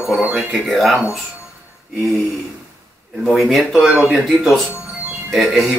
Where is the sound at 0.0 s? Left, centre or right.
Centre.